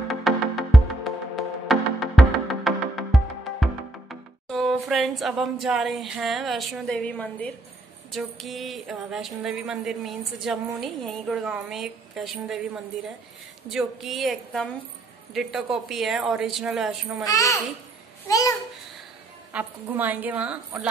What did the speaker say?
तो फ्रेंड्स अब हम जा रहे हैं वैष्णो देवी मंदिर, जो कि वैष्णो देवी मंदिर मीन्स जम्मू नहीं, यहीं गुड़गांव में एक वैष्णो देवी मंदिर है जो कि एकदम डिट्टो कॉपी है ओरिजिनल वैष्णो मंदिर की। आपको घुमाएंगे वहाँ और।